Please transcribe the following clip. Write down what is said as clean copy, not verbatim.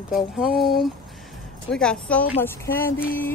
Go home. We got so much candy.